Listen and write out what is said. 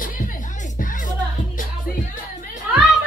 Hold on, I need.